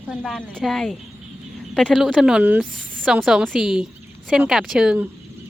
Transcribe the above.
เพื่อนบ้านน่ะ ใช่ ไปทะลุถนน224เส้นกาบเชิง